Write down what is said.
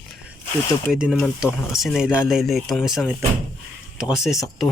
So ito pwede naman to kasi nailalaylay itong isang ito. Ito kasi sakto.